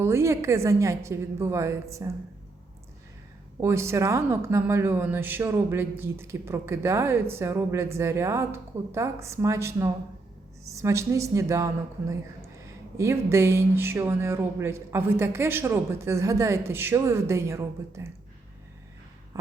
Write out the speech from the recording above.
Коли яке заняття відбувається? Ось ранок намальовано, що роблять дітки? Прокидаються, роблять зарядку, так, смачно, смачний сніданок у них. І вдень, що вони роблять. А ви таке ж робите? Згадайте, що ви вдень робите?